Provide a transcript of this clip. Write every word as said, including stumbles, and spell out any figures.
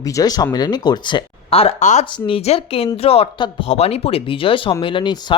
বিজয় সম্মেলনী করছে। আর আজ নিজের কেন্দ্র অর্থাৎ ভবানীপুরে বিজয় সম্মেলনী।